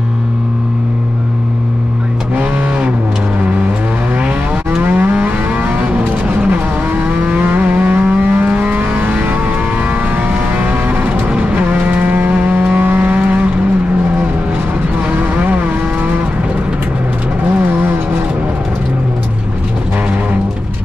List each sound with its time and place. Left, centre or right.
4.8 s vehicle: right
9.0 s vehicle: right
10.1 s vehicle: right
11.1 s vehicle: right
12.7 s vehicle: right
15.3 s vehicle: right